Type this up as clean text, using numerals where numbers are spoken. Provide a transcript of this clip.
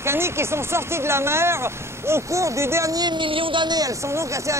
Volcaniques qui sont sorties de la mer au cours du dernier million d'années. Elles sont donc assez